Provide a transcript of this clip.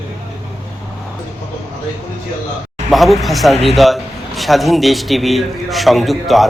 মাহবুব হাসান হৃদয়, স্বাধীন দেশ টিভি, সংযুক্ত আরব।